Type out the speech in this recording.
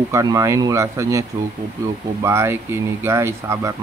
Bukan main ulasannya, cukup baik ini guys. Sabar.